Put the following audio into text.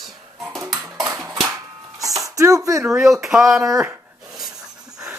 Stupid real Connor!